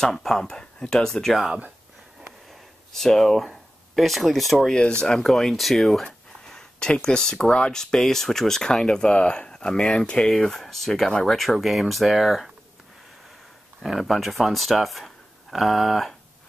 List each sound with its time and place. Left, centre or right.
0.0 s speech: centre
2.9 s speech: centre
4.7 s speech: centre
5.2 s speech: centre
10.3 s speech: centre
13.8 s speech: centre